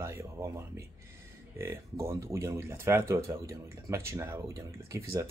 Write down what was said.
Aláírva, van valami gond, ugyanúgy lett feltöltve, ugyanúgy lett megcsinálva, ugyanúgy lett kifizetve.